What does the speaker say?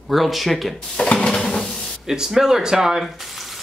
Grilled chicken. It's Miller time.